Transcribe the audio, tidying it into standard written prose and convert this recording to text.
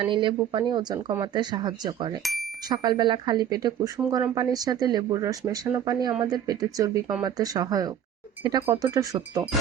লেবু পানি ওজন কমাতে সাহায্য করে। সকালবেলা খালি পেটে কুসুম গরম পানির সাথে লেবুর রস মেশানো পানি আমাদের পেটের চর্বি কমাতে সহায়ক। এটা কতটা সত্য?